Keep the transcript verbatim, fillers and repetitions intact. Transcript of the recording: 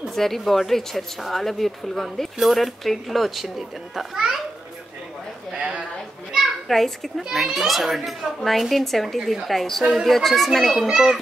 Zari border ఇచ్చారు, చాలా beautiful గా ఉంది. ఫ్లోరల్ ప్రింట్ లో వచ్చింది ఇదంతా. Price కిतना? Nineteen seventy. Nineteen seventy దీని ప్రైస్. సో ఇది వచ్చేసి మనకి ఇంకో.